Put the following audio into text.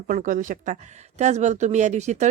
पण करू शकता. त्याचबरोबर तुम्ही या दिवशी.